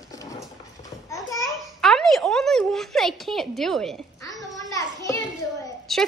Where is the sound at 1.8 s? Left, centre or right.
Centre.